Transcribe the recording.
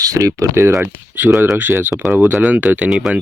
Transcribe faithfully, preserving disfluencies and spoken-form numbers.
स्पर्धेत राज शिवराज राक्षे याचा पराभव झाल्यानंतर त्यांनी.